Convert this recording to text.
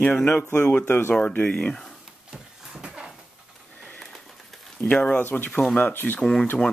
You have no clue what those are, do you? You got to realize once you pull them out, she's going to want